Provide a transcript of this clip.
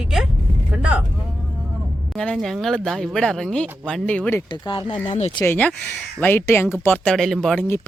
കണ്ടോ? അങ്ങനെ ഞങ്ങൾ ദാ ഇവിടെ ഇറങ്ങി വണ്ടി ഇവിടെ ഇട്ട്. കാരണം എന്നാന്ന് വെച്ച് കഴിഞ്ഞാൽ വൈകിട്ട് ഞങ്ങൾക്ക് പുറത്തെവിടെയെങ്കിലും പോകണമെങ്കിൽ.